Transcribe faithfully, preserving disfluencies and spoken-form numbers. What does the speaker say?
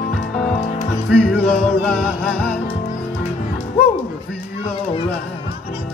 Feel alright. Woo, I feel alright.